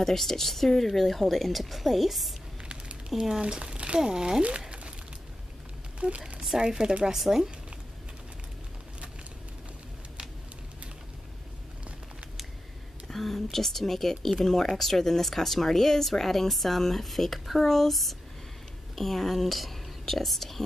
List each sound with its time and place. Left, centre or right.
0.0 s speech: centre
3.1 s speech: centre
3.7 s a sound: right
4.0 s speech: centre
4.4 s a sound: right
5.9 s a sound: right
6.5 s speech: centre
7.2 s speech: centre
13.1 s speech: centre